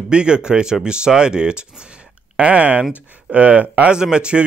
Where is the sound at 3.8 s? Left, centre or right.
Right.